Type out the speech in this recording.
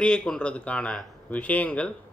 கொன்றதுக்கான விஷயங்கள்.